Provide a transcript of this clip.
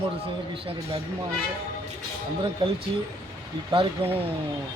శ్రీకృష్ణారెడ్డి అభిమానులు అందరం కలిసి ఈ కార్యక్రమం.